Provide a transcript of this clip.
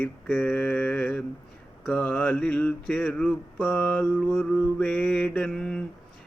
காலில் செருப்பால் ஒரு வேடன்.